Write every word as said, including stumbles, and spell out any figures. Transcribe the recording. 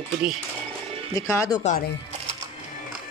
दिखा दो कारें।